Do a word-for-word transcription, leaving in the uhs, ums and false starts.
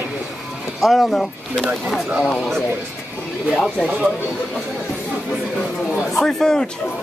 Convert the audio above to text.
I don't know. Midnight Games. I don't want to say. Yeah, I'll text you. Free food.